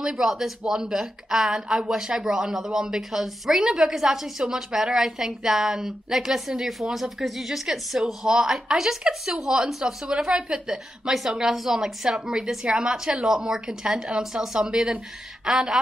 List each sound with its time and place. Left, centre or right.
0.0 s a woman's voice: centre